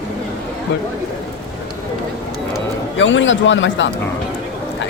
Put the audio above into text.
뭘? 영훈이가 좋아하는 맛이다. 어.